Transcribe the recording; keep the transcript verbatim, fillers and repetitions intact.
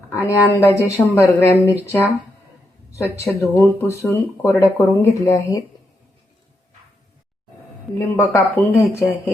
आणि अंदाजे शंभर ग्रॅम मिरच्या स्वच्छ धुवून पुसून कोरड्या करून घेतल्या आहेत. लिंब कापून घ्यायचे आहे.